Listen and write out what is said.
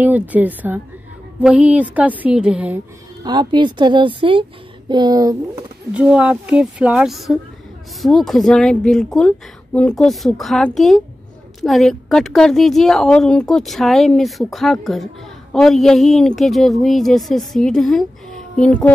News जैसा, वही इसका सीड है। आप इस तरह से जो आपके फ्लावर्स सूख जाएं बिल्कुल, उनको सुखा के अरे कट कर दीजिए और उनको छाए में सुखा कर, और यही इनके जो रुई जैसे सीड हैं इनको।